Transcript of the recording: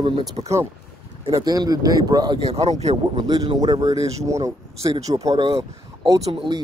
Meant to become. And at the end of the day, bro, again, I don't care what religion or whatever it is you want to say that you're a part of. Ultimately,